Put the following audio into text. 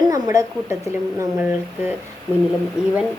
നമ്മുടെ കൂട്ടത്തിലും നമ്മൾക്ക് മുന്നിലും ഈവൻ.